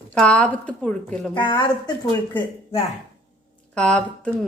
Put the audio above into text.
കാബത്ത് പുഴുക്കല്ലോ. കാബത്ത് പുഴുക്ക് ഇതാ. കാബത്ത്.